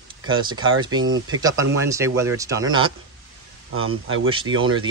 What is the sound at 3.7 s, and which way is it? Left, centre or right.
Speech, right.